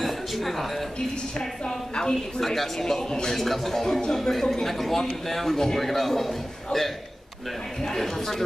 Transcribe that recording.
Get these tracks off. I got some Buffalo wings coming home. I can walk them down. We gonna bring it out home. Yeah.